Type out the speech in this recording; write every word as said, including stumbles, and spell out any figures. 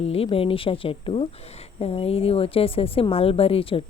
బేనిషా చెట్టు. ఇది వచ్చేసేసి మల్బరీ చెట్టు.